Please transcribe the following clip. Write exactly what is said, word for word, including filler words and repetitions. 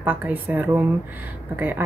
Pakai serum, pakai.